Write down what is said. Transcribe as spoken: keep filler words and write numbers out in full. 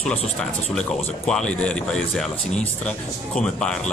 Sulla sostanza, sulle cose, quale idea di paese ha la sinistra, come parla.